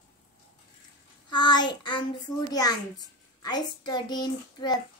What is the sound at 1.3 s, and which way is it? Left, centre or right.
A child's voice, centre.